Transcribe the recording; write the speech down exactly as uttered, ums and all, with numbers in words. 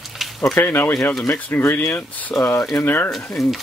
Okay, now we have the mixed ingredients uh, in there,